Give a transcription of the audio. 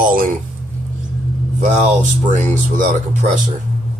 Hauling valve springs without a compressor.